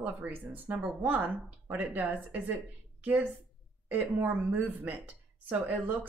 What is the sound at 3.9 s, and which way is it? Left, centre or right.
A woman's voice, right.